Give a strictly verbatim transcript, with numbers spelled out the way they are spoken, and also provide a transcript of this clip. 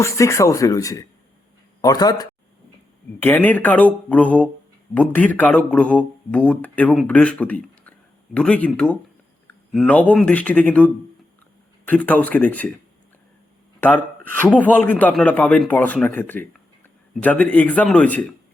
Six হাউসে রয়েছে, অর্থাৎ জ্ঞানের কারক গ্রহ, বুদ্ধির কারক গ্রহ বুধ এবং বৃহস্পতি দুটোই কিন্তু নবম দৃষ্টিতে কিন্তু ফিফথ হাউসকে দেখছে। তার শুভ ফল কিন্তু আপনারা পাবেন পড়াশোনার ক্ষেত্রে। যাদের এক্সাম রয়েছে।